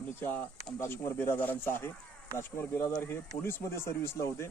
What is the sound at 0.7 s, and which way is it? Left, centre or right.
Speech, left.